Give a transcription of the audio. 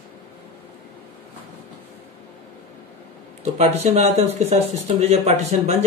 तो पार्टीशन बनाते हैं, उसके साथ system reserve partition बन।